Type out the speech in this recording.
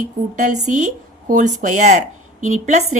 கூட்டல் C whole square. இனி plus.